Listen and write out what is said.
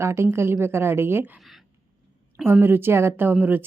Starting ಕಲಿಬೇಕಾರೆ ಅಡುಗೆ ಒಮ್ಮೆ ರುಚಿ ಆಗತ್ತೆ, ಒಮ್ಮೆ ರುಚಿ.